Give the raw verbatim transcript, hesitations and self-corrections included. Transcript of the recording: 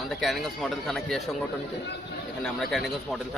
আমাদের কেরানীগঞ্জ মডেল থানা ক্রীড়া সংগঠনকে এখানে আমরা কেরানীগঞ্জ মডেল।